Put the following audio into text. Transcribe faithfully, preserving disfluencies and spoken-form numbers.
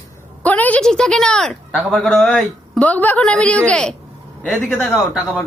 কোনো কিছু ঠিক থাকে না ওর। টাকা বার করো। এই বকবো এখন আমি রিউকে। এদিকে দেখাও, টাকা বার।